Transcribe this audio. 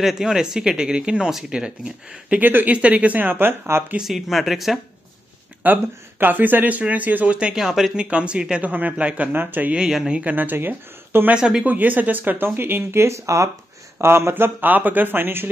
रहती हैं और एससी कैटेगरी की 9 सीटें रहती हैं। ठीक है, तो इस तरीके से यहाँ पर आपकी सीट मैट्रिक्स है। अब काफी सारे स्टूडेंट्स ये सोचते हैं कि यहाँ पर इतनी कम सीटें हैं तो हमें अप्लाई करना चाहिए या नहीं करना चाहिए। तो मैं सभी को ये सजेस्ट करता हूँ कि इन केस आप अगर फाइनेंशियली